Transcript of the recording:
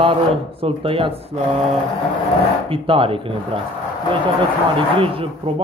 Să-l tăiați la pitare când intrați. Deci aveți mare grijă, probabil.